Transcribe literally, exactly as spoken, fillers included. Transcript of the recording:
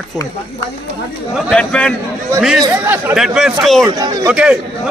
That man miss, that man score. Okay.